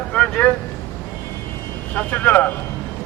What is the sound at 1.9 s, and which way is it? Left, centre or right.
Speech, left.